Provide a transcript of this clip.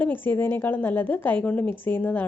Mix ചെയ്തതിനേക്കാളും നല്ലത് കൈകൊണ്ട് mix ചെയ്യുന്നതാണ്.